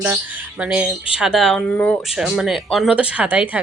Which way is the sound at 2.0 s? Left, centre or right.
Centre.